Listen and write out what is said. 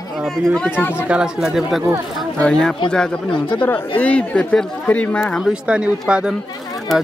अब यो एकैछिनपछि कालाशिला देवताको यहाँ पूजाआजा पनि हुन्छ। तर यही फेरिमा हाम्रो स्थानीय उत्पादन।